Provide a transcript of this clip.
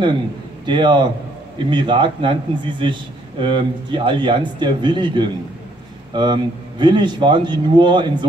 Der im Irak nannten sie sich die Allianz der Willigen. Willig waren die nur insofern,